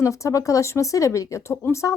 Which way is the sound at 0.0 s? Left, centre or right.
Left.